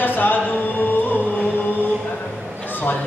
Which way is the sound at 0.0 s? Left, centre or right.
Left.